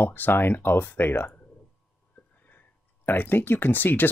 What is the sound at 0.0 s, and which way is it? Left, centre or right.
Speech, left.